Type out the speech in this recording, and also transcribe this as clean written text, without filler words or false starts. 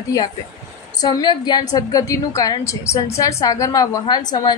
આપે. સમ્યક જ્ઞાન સદ્ગતિનું કારણ છે. સંસાર સાગરમાં વહાણ સમાન.